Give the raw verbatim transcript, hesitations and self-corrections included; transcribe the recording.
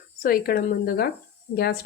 So ఇక్కడ ముందుగా gas.